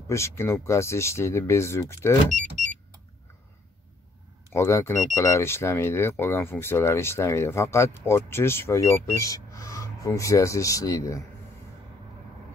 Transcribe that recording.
Yopish knopkasi ishlaydi без звук da. Qolgan knopkalar ishlamaydi, qolgan funksiyalari ishlamaydi. Faqat ochish va yopish funksiyasi ishlaydi.